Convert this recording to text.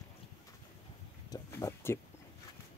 Chọn bật chip.